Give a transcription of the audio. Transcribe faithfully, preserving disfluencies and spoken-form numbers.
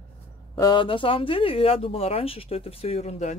А, на самом деле, я думала раньше, что это все ерунда.